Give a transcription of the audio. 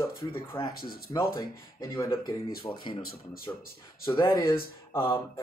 Up through the cracks as it's melting, and you end up getting these volcanoes up on the surface. So that is